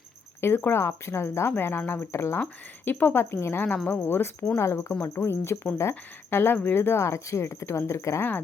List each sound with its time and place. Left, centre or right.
0.4 s speech: left
2.4 s speech: left